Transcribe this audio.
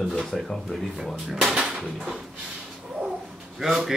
The side count ready? 1, 2, 3. Okay.